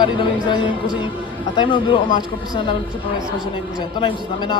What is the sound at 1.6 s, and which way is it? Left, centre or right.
Speech, left.